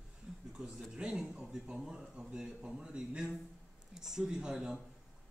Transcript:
Because the draining of the pulmonary lymph to the hilum.